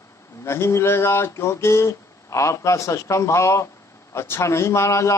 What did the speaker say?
नहीं मिलेगा, क्योंकि आपका षष्ठम भाव अच्छा नहीं माना जा।